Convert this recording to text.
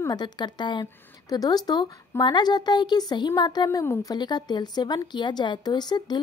मदद करता है। तो दोस्तों, माना जाता है कि सही मात्रा में मूंगफली का तेल सेवन किया जाए तो इससे दिल